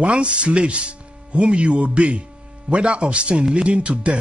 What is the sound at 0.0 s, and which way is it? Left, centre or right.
Speech, right.